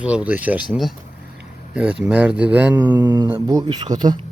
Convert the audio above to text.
Buzdolabı da içerisinde. Evet, merdiven bu üst kata.